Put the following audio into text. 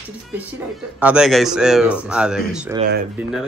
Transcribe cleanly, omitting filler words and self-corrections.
സ്പെഷ്യലായിട്ട്. അതെ ഗൈസ്, അതെ ഗൈസ്, ഡിന്നർ.